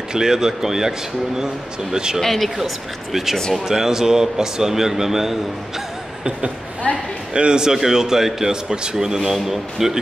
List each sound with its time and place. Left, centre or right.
0.1 s a man's voice: centre
2.1 s a man's voice: centre
7.3 s a man's voice: right